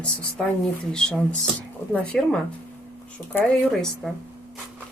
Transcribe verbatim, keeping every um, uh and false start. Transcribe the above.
Останній твій шанс. Одна фірма шукає юриста.